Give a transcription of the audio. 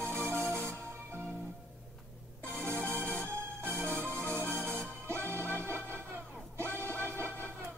(no speech)